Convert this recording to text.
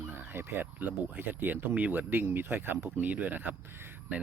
ให้แพทย์ระบุให้ชัดเจนต้องมี wording มีถ้อยคำพวกนี้ด้วยนะครับ ใน